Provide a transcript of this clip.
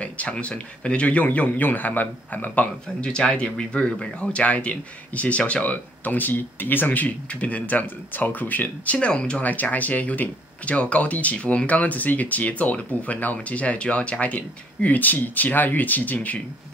枪声，反正就用一用，用的还蛮棒的。反正就加一点 reverb，然后加一点一些小小的东西叠上去，就变成这样子，超酷炫。现在我们就要来加一些有点比较高低起伏。我们刚刚只是一个节奏的部分，那我们接下来就要加一点乐器，其他的乐器进去。